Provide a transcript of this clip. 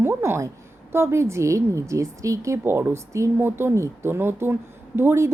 নয়। তবে যে নিজের স্ত্রীকে পরস্ত্রীর মতো নিত্য নতুন ধরি।